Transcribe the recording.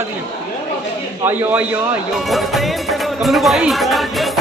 आइयो आइयो आइयो कमलू भाई।